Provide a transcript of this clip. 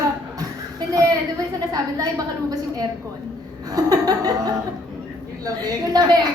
Hindi, di ba yung sinasabi nila, ay baka lumabas yung aircon. Ah, okay. Yung lamig. Yung lamig.